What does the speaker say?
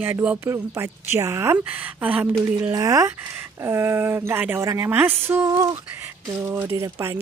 24 jam. Alhamdulillah nggak ada orang yang masuk. Tuh di depan.